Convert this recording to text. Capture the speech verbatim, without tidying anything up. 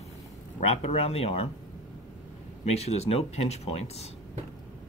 Wrap it around the arm. Make sure there's no pinch points.